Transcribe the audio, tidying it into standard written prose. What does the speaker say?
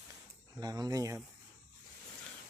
แล้วนี่ครับ